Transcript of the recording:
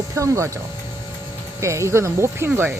편 거죠. 예, 이거는 못 핀 거예요.